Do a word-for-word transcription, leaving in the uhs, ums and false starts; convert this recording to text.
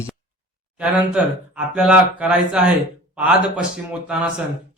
त्यानंतर आपल्याला करायचं आहे पाद पश्चिमोत्तानासन.